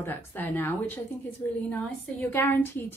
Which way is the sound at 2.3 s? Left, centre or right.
Left.